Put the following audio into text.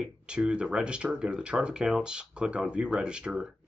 To the register, go to the chart of accounts, click on View Register.